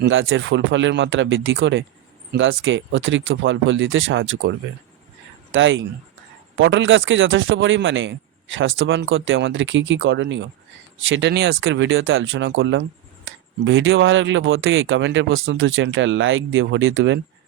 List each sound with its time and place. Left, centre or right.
0.0 s speech: right
5.5 s speech: right